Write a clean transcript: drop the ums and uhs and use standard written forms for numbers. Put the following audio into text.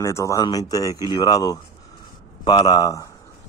Totalmente equilibrado para